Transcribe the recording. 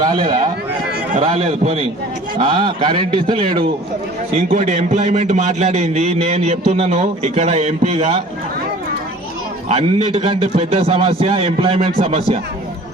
రాలేదా? రాలేదు. పోనీ కరెంట్ ఇస్తే లేడు. ఇంకోటి ఎంప్లాయ్మెంట్ మాట్లాడింది. నేను చెప్తున్నాను ఇక్కడ ఎంపీగా అన్నిటికంటే పెద్ద సమస్య ఎంప్లాయ్మెంట్ సమస్య.